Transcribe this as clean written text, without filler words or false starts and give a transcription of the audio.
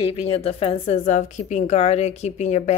Keeping your defenses up, keeping guarded, keeping your